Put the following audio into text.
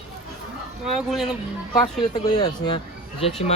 No ogólnie, no patrz, ile tego jest, nie? Dzieci mają.